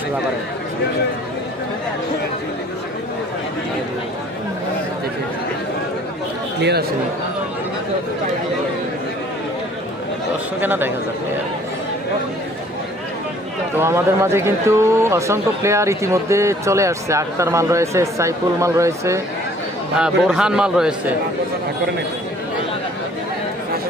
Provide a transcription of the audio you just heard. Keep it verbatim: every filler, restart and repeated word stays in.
দেখি ক্লিয়ার আসেনি, দর্শকে না দেখা যাবে। তো আমাদের মাঝে কিন্তু অসংখ্য প্লেয়ার ইতিমধ্যে চলে আসছে। আক্তার মাল রয়েছে, সাইফুল মাল রয়েছে, বোরহান মাল রয়েছে।